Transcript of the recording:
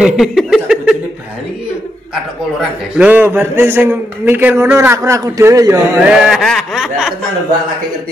Ngajak bojone bali iki kathok koloran, guys. Lho, berarti sing mikir ngono raku-raku dhewe ya. Lah tenan lho, Mbak, lagi ngerti.